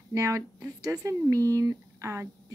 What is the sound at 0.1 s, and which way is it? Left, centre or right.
Speech, right.